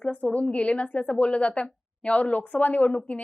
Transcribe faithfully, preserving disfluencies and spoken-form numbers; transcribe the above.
सोडून गेले नसल्याचं बोललं जात आहे. यावर लोकसभा निवडणुकीने.